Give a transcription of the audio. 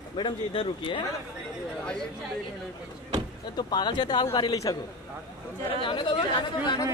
Madam जी इधर रुकिए। तो पागल जाते आगू गाड़ी ले सको।